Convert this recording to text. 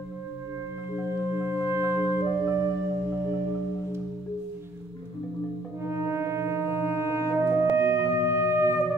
(no speech)